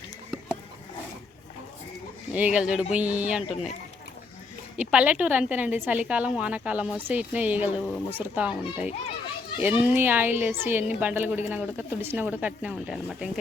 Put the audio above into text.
ఈగలు చూడు బుయ్యి అంటున్నాయి. ఈ పల్లెటూరు అంతేనండి, చలికాలం వానాకాలం వస్తే ఇట్నే ఈగలు ముసురుతూ ఉంటాయి. ఎన్ని ఆయిల్ వేసి ఎన్ని బండలు గుడిగినా కూడా తుడిచినా కూడా కట్టినే ఉంటాయి అనమాట. ఇంకా.